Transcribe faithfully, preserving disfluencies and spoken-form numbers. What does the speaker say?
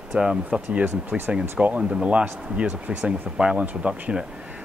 Um, thirty years in policing in Scotland, and the last years of policing with the Violence Reduction Unit.